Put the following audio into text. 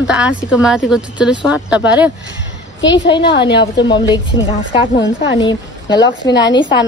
त आँसीको माथिको चुच्चोले स्वाट्ट पार्यो, केही छैन। अनि अब चाहिँ मम्मीले एकछिन घाँस काट्नुहुन्छ। अनि लक्ष्मी नानी सानो।